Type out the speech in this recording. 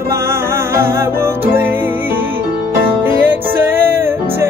I will cling, except.